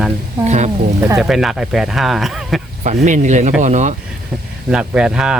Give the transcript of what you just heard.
นั้น ครับผม แต่จะเป็นหนักไอ้85 ฝันแม่นเลยนะพ่อเนาะ หนัก85